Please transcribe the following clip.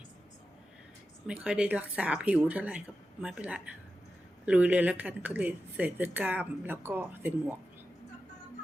ไม่ค่อยได้รักษาผิวเท่าไหร่ก็ไม่เป็นไร ลุยเลยแล้วกันก็เลยใส่เสื้อกล้ามแล้วก็ใส่หมวก